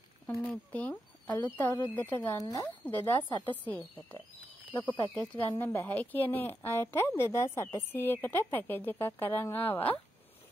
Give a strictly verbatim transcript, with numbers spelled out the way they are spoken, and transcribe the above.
ඔන්න ඉතින් අලුත් අවුරුද්දට ගන්න දෙදාස් අටසීයකට ලොකු පැකේජ් ගන්න බැහැයි කියන අයට දෙදාස් අටසීයකට පැකේජ් එකක් අරන් ආවා.